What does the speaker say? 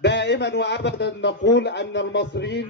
دائما وأبدا نقول أن المصريين.